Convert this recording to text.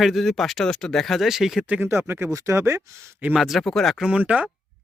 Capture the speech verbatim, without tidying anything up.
যদি পাঁচটা দশটা দেখা যায়, সেই ক্ষেত্রে কিন্তু আপনাকে বুঝতে হবে এই মাজরা পোকার আক্রমণটা।